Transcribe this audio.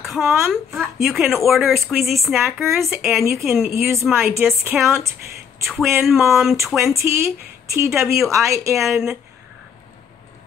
You can order Squeezy Snackers and you can use my discount TwinMom20, TWIN.